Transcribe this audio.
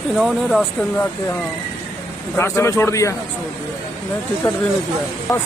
इन्होंने रास्ते में आके, हाँ, रास्ते में छोड़ दिया। छोड़ दिया, नहीं टिकट भी नहीं दिया।